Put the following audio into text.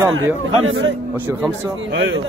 كام دي؟ 5. عشر 5؟ أيوه.